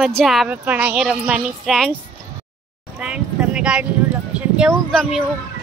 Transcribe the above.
મજા આવે પણ અહીંયા રમવાની. ફ્રેન્ડ્સ, તમને ગાર્ડનનું લોકેશન કેવું ગમ્યું?